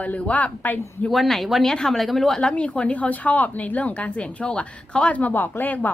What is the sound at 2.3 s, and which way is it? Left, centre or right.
Speech, left.